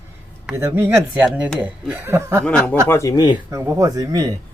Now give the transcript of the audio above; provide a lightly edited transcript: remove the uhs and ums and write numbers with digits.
มีแต่มีเงินแสนอยู่ดิ มันหนังบ่พอสิมี เออบ่พอสิมี